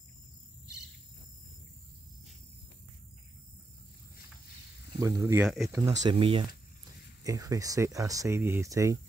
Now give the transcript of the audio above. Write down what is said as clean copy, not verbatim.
Buenos días, esta es una semilla FCA 616.